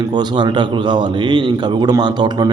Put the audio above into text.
కోసం అరిటాకులు కావాలి. ఇంకా అవి కూడా మా తోటలోనే.